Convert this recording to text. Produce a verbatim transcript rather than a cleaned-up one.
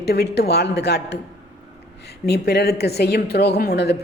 விட்டுவிட்டு வாழ்ந்து காட்டு. நீ பிறருக்கு செய்யும் துரோகம் உனது.